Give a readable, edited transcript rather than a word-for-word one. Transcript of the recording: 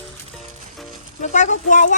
แม่ก้อยก็กลัวว่า